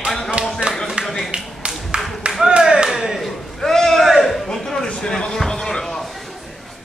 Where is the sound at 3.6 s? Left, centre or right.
Centre.